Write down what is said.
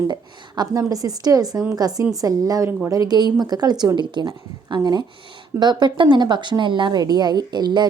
അപ്പം നമ്മുടെ സിസ്റ്റേഴ്സും കസിൻസ് എല്ലാവരും കൂടെ ഒരു ഗെയിമൊക്കെ കളിച്ചുകൊണ്ടിരിക്കുകയാണ്. അങ്ങനെ പെട്ടെന്ന് തന്നെ ഭക്ഷണം എല്ലാം റെഡിയായി. എല്ലാവരും.